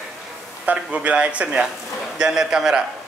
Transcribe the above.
Ntar gue bilang action ya. Jangan lihat kamera.